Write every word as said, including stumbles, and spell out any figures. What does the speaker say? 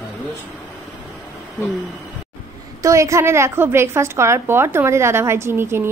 হুম। তো এখানে দেখো ব্রেকফাস্ট করার পর তোমাদের দাদাভাই চিনিকে নিয়ে।